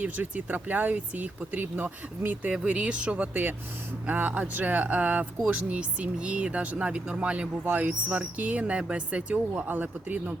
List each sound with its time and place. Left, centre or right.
0.0 s speech: right
2.5 s speech: right
9.6 s speech: right